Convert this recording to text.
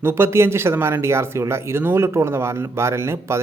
35% DRC ഉള്ള 200 litre ഓടുന്ന ബാരലിന്.